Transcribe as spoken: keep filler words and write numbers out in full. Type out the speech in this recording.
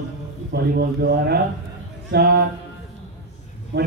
भलिबलद्वारा चार।